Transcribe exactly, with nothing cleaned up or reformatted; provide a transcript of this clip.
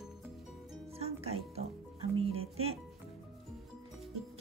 さんかいと編み入れて、いっ